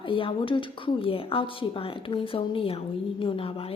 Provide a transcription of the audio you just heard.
အရာဝတ္ထုတစ်ခုရဲ့အောက်ခြေပိုင်းအတွင်းဆုံးနေရာကိုရည်ညွှန်းတာပါတယ်။